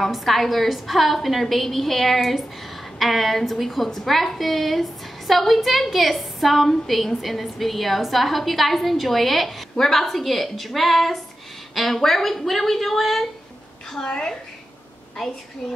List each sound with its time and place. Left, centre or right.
0.1 s a woman's voice: centre
13.9 s a woman's voice: centre